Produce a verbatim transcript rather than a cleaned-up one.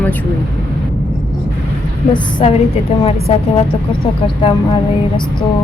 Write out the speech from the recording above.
જ હોય. બસ, આવી રીતે તમારી સાથે વાતો કરતાં કરતાં મારે રસ્તો.